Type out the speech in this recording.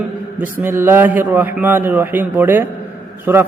বিসমিল্লাহির রহমানির রহিম পড়ে সূরা।